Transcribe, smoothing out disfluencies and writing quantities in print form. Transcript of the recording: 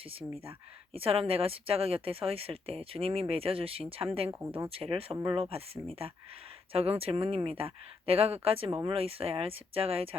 주십니다. 이처럼 내가 십자가 곁에 서 있을 때 주님이 맺어주신 참된 공동체를 선물로 받습니다. 적용 질문입니다. 내가 끝까지 머물러 있어야 할 십자가의